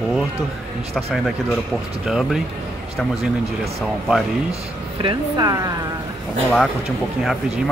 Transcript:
A gente está saindo aqui do aeroporto de Dublin, estamos indo em direção a Paris. França! Vamos lá, curtir um pouquinho rapidinho.